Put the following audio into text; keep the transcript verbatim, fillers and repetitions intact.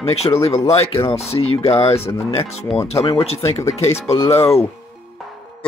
Make sure to leave a like, and I'll see you guys in the next one. Tell me what you think of the case below.